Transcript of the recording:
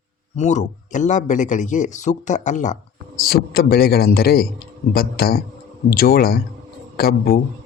3. ಎಲ್ಲ ಬೆಳೆಗಳಿಗೆ ಸೂಕ್ತ ಅಲ್ಲ. ಸೂಕ್ತ ಬೆಳೆಗಳೆಂದರೆ ಭತ್ತ, ಜೋಳ, ಕಬ್ಬು.